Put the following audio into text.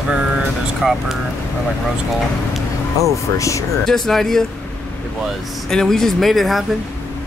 There's copper, or like rose gold. Oh, for sure. Just an idea. It was. And then we just made it happen.